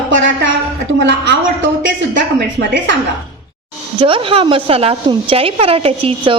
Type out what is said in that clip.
पराठा तुम्हाला आवडतो ते सुद्धा कमेंट्समध्ये सांगा. जर हा मसाला तुमच्याही पराठ्याची चव